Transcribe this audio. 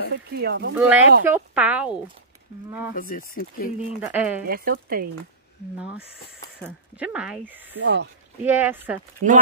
Aqui, ó. Black Opal. Nossa, assim, que linda. É. Essa eu tenho. Nossa, demais. Ó. E essa?